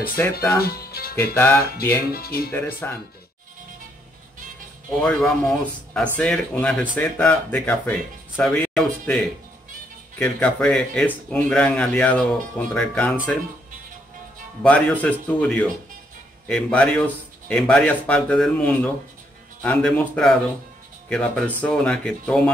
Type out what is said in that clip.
Receta que está bien interesante. Hoy vamos a hacer una receta de café. ¿Sabía usted que el café es un gran aliado contra el cáncer? Varios estudios en varias partes del mundo han demostrado que la persona que toma